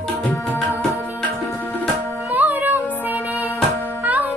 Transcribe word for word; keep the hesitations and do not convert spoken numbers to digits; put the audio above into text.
মৰম চেনেহ।